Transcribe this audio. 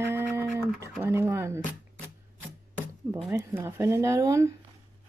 And 21. Boy, nothing in that one.